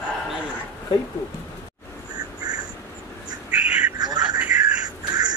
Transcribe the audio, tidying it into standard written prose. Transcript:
ಕೈಪು.